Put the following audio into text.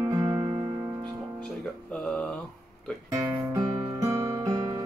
什么？下一个，对。